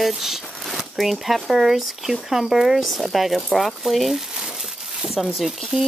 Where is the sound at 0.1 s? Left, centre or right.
Centre.